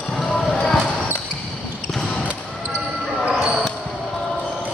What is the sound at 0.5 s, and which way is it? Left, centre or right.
Basketball bounce, centre.